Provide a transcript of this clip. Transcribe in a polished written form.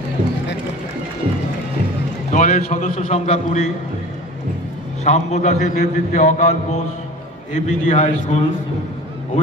দলের সদস্য সংখ্যা 20। শাম্ব দাসের নেতৃত্বে অকাল বোস APG high school.